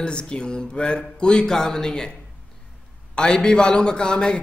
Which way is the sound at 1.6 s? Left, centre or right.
Centre.